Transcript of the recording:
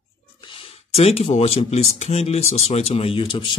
Thank you for watching. Please kindly subscribe to my YouTube channel.